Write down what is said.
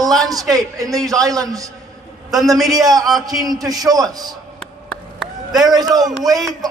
Landscape in these islands than the media are keen to show us. There is a wave.